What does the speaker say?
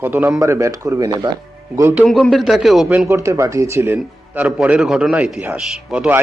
কত নম্বরে ব্যাট করবেন এবার? গৌতম গম্ভীর তাকে ওপেন করতে পাঠিয়েছিলেন। তার পরের ঘটনা ইতিহাস। গত।